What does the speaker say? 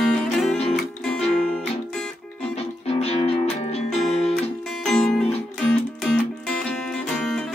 (no speech)